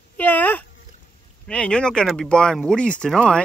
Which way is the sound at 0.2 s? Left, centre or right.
Centre.